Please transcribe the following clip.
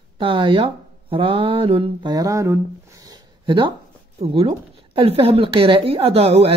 طيران طيران. هنا نقولوا الفهم القرائي أضع.